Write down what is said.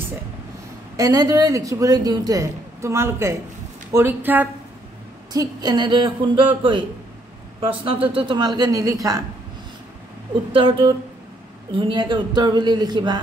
এনেদৰে লিখিবলৈ দিওঁতে তোমালোকে পৰীক্ষাত ঠিক এনেদৰে সুন্দৰকৈ প্ৰশ্নটোতো তোমালোকে নিলিখা, উত্তৰটোত ধুনীয়াকৈ উত্তৰ বুলি লিখিবা।